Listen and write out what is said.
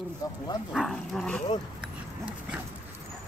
Está jugando.